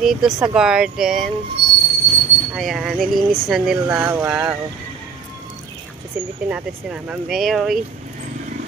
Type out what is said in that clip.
Dito sa garden. Ayan, nilinis na nila. Wow. Sisilipin natin si Mama Mary.